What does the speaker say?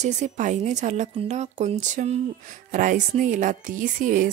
చేసి పైనే చల్లకుండా కొంచెం రైస్ని ఇలా తీసి.